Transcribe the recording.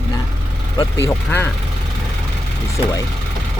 นะรถปี 65สวย